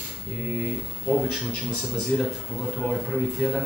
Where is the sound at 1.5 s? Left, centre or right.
Left.